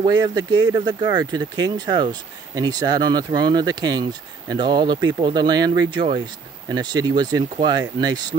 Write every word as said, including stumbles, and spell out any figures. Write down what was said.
Way of the gate of the guard to the king's house, and he sat on the throne of the kings, and all the people of the land rejoiced, and the city was in quiet, and they slew.